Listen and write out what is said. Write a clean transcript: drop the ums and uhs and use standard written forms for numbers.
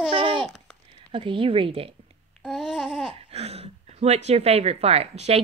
Right? Okay, you read it. What's your favorite part? Shake.